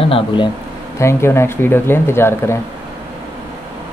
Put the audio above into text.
ना भूलें। Thank you. Next video के लिए इंतज़ार करें।